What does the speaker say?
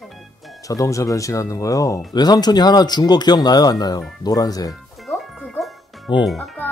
자동차 변신하는 거요? 외삼촌이 하나 준 거 기억나요, 안 나요? 노란색. 그거? 그거? 어. 아까.